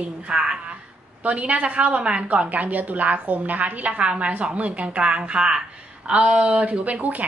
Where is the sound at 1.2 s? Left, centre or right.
Right.